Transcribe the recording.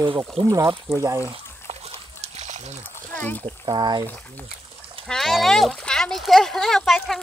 จอก็คุ้มแล้วครับตัวใหญ่ ตะกุยตะกาย หายแล้วหาไม่เจอแล้วไปทาง